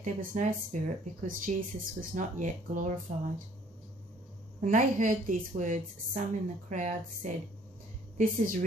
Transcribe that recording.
There was no spirit because Jesus was not yet glorified. When they heard these words, some in the crowd said, "This is